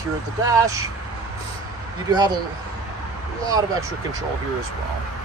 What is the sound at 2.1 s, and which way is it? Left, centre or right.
Speech, centre.